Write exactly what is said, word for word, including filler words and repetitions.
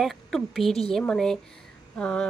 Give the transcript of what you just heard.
একটু বেরিয়ে মানে।